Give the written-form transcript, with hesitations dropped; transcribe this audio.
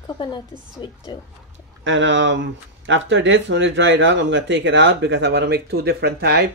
Coconut is sweet too. And after this, when it dry down, I'm going to take it out because I want to make two different types.